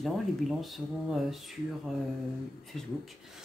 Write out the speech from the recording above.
Les bilans seront sur Facebook.